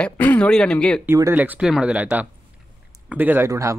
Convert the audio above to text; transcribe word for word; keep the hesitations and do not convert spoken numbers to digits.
ನೋಡಿ, ನಾನು ನಿಮಗೆ ಈ ವಿಡಿಯೋದಲ್ಲಿ ಎಕ್ಸ್ಪ್ಲೇನ್ ಮಾಡೋದಿಲ್ಲ, ಆಯಿತಾ? Because I don't have.